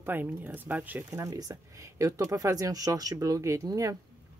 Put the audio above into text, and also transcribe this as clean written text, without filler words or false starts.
Aí, meninas, bati aqui na mesa. Eu tô pra fazer um short blogueirinha.